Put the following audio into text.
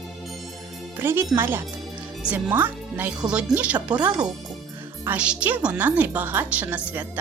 Привіт, малята! Зима – найхолодніша пора року, а ще вона найбагатша на свята.